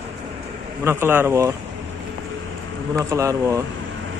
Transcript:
Bunaqalari bor. Bunaqalari bor.